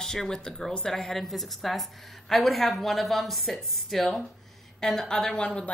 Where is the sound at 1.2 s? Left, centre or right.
Centre.